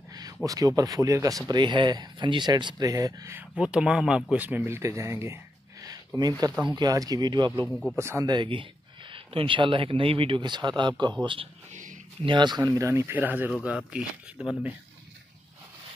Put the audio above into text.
उसके ऊपर फोलियर का स्प्रे है, फंजीसाइड स्प्रे है, वो तमाम आपको इसमें मिलते जाएंगे। तो उम्मीद करता हूँ कि आज की वीडियो आप लोगों को पसंद आएगी। तो इंशाअल्लाह एक नई वीडियो के साथ आपका होस्ट नियाज़ खान मिरानी फिर हाज़िर होगा आपकी खिदमत में।